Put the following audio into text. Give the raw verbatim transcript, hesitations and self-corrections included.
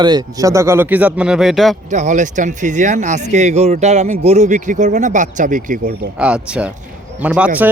আরে সাদা কালো কি জাত মানের ভাই এটা? এটা হলস্টাইন ফিজিয়ান। আজকে এই গরুটার আমি গরু বিক্রি করব না, বাচ্চা বিক্রি করব। আচ্ছা, মানে বাচ্চা।